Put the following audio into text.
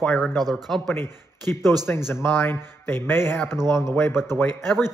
Acquire another company. Keep those things in mind. They may happen along the way, but the way everything